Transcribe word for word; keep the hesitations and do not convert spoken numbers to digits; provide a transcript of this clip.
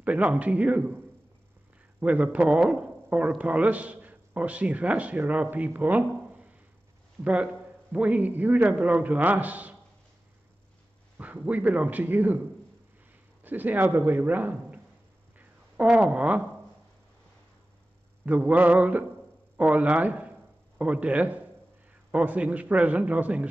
belong to you. Whether Paul or Apollos or Cephas, here are people, but we, you don't belong to us. We belong to you. This is the other way round. Or the world or life or death or things present or things